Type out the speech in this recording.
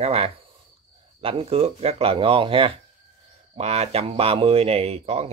Các bạn đánh cước rất là ngon ha. 330 này có.